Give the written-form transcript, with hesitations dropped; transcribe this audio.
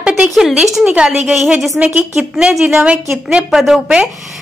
पे देखिए लिस्ट निकाली गई है जिसमें कि कितने जिलों में कितने पदों पे।